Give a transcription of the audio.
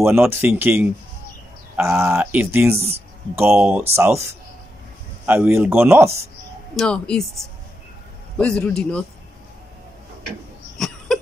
Were not thinking if things go south, I will go north. No, east. Where's rudi north?